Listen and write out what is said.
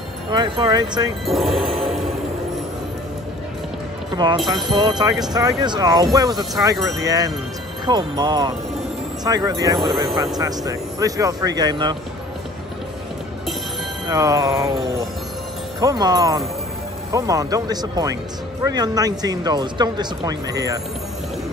All right, 480. Come on, times 4, tigers, tigers. Oh, where was the tiger at the end? Come on. Tiger at the end would have been fantastic. At least we got a free game though. Oh, come on. Come on, don't disappoint. We're only on $19. Don't disappoint me here.